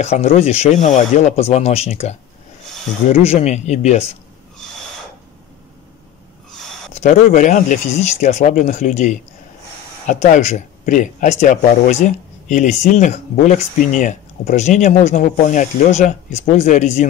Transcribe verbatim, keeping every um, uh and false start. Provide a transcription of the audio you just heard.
Остеохондрозе шейного отдела позвоночника с грыжами и без. Второй вариант для физически ослабленных людей, а также при остеопорозе или сильных болях в спине. Упражнения можно выполнять лежа, используя резину.